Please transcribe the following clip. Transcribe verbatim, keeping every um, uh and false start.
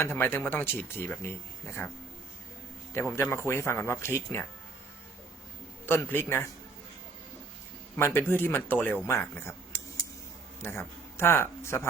ทำไมถึงมาต้องฉีดสีแบบนี้นะครับ แต่ผมจะมาคุยให้ฟังก่อนว่าพริกเนี่ย ต้นพริกนะ มันเป็นพืชที่มันโตเร็วมากนะครับ นะครับ ถ้าสภา